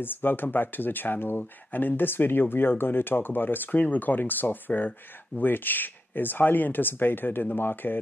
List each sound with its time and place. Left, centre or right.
0.0 s speech: left